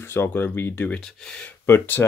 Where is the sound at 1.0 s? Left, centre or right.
Centre.